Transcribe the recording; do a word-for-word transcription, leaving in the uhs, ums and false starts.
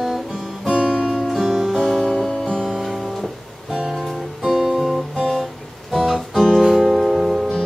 (no speech)